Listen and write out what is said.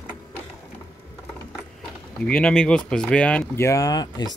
Y bien amigos, pues vean, ya.